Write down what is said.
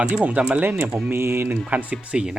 อนที่ผมจะมาเล่นเนี่ยผมมี 1014